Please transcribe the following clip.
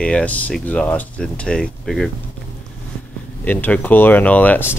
exhaust intake, bigger intercooler and all that stuff.